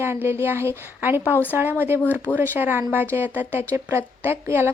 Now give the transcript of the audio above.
आणलेली आहे. आणि पावसाळ्यामध्ये भरपूर अशा रानभाज्या येतात, त्याचे प्रत्येक याला.